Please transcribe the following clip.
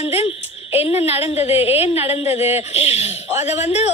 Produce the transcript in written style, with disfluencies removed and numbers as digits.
வந்து என்ன நடந்தது, ஏன் நடந்தது, அத வந்து.